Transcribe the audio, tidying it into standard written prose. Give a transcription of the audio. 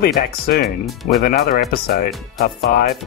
Be back soon with another episode of 5